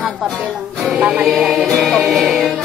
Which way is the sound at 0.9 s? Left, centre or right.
Centre.